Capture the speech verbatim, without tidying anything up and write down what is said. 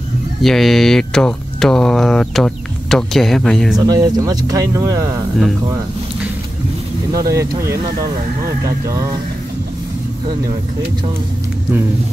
Vậy cho cho cho cho kia hết mà. Sau này chỉ mất khai nó à, nó khó à. Thì nó đây trong nó đâu là nó cả cho nếu mà khơi trong. Ừ.